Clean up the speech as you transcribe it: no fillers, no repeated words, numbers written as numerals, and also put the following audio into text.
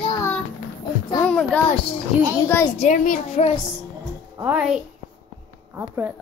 Oh my gosh, you guys dare me to press? Alright. I'll press.